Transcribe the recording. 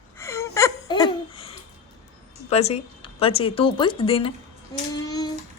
પછી તું પૂછ દીને.